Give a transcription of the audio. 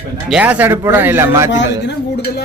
Case அடுப்போட இல்லை மாற்றினது. கூடுதலாக.